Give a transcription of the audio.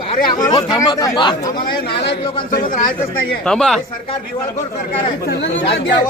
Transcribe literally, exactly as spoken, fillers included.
अरे आम्हाला हो, थांबा, थांबा. आम्हाला या नालायक लोकांसोबत राहायचंच नाहीये. थांबा. हे सरकार दिवाळखोर सरकार आहे. ज्यांच्यावर.